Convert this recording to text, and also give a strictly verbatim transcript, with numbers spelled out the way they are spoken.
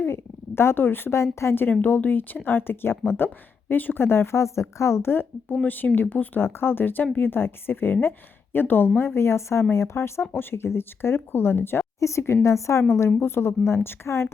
Daha doğrusu ben tencerem dolduğu için artık yapmadım. Ve şu kadar fazla kaldı. Bunu şimdi buzluğa kaldıracağım. Bir dahaki seferine ya dolma veya sarma yaparsam o şekilde çıkarıp kullanacağım. Ertesi günden sarmalarımı buzdolabından çıkardım.